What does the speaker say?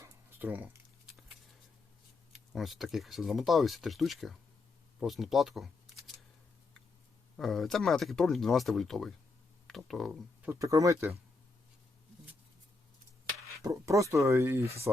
Струму. Ось таких ось замотав, ось три штучки. Просто на платку. Це в мене такий пробник 12 вольтовий. Тобто, щось прикормити. Просто і все.